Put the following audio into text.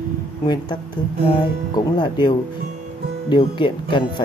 Nguyên tắc thứ hai cũng là điều kiện cần phải.